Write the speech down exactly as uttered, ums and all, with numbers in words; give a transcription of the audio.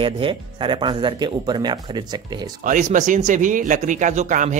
है, साढ़े पाँच हजार के ऊपर में आप खरीद सकते हैं। और इस मशीन से भी लकड़ी का जो काम है।